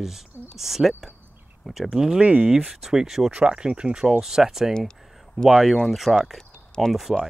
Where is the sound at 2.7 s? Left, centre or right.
Centre.